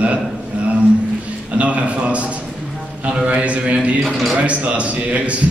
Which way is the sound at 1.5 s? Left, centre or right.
Right.